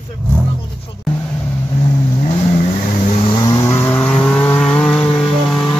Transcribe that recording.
W prawo do przodu.